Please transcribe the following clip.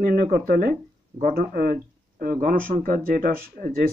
নির্ণয় করতে হলে গণসংখ্যার যেটা যে।